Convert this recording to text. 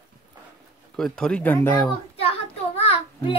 कोई थोड़ी गंदा है वो।